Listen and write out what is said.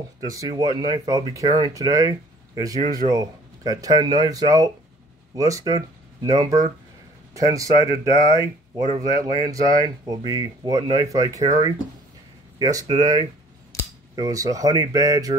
To see what knife I'll be carrying today. As usual, got 10 knives out, listed, numbered, 10-sided die. Whatever that lands on will be what knife I carry. Yesterday, it was a Honeybadger